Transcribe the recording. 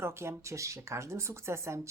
Krokiem, ciesz się każdym sukcesem.